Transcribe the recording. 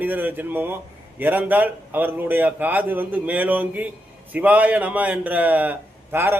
மனிதர் ஜென்மமோ இறந்தால் அவர்களுடைய காது வந்து மேலோங்கி சிவாய நம என்ற தார.